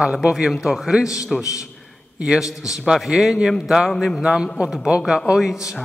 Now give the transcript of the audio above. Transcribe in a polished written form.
Albowiem to Chrystus jest zbawieniem danym nam od Boga Ojca.